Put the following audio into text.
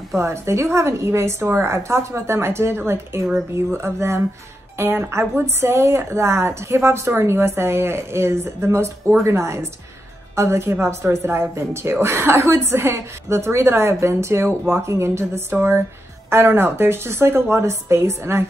But they do have an eBay store. I've talked about them. I did like a review of them, and I would say that Kpop Store in USA is the most organized of the K-pop stores that I have been to. I would say the three that I have been to, walking into the store, I don't know, there's just like a lot of space, and I